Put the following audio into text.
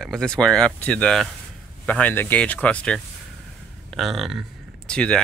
With this wire up to the behind the gauge cluster to the